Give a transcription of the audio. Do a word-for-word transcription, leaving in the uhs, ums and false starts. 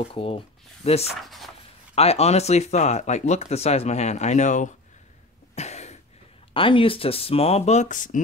Cool. This, I honestly thought, like, look at the size of my hand. I know I'm used to small books.